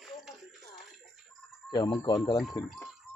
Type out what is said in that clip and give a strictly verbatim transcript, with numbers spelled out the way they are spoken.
แก้วมังกรกำลังขึ้น.